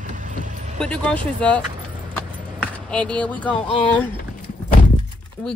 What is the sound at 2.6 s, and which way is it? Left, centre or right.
Speech, centre.